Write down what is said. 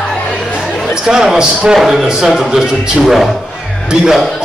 It's kind of a sport in the Central District to beat up.